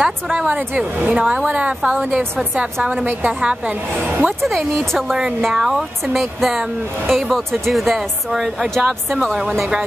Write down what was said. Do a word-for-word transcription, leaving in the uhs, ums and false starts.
That's what I want to do. You know, I want to follow in Dave's footsteps. I want to make that happen. What do they need to learn now to make them able to do this or a job similar when they graduate?